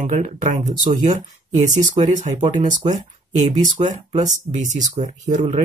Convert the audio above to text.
Angled triangle. So here AC square is hypotenuse square, AB square plus BC square. Here we'll write.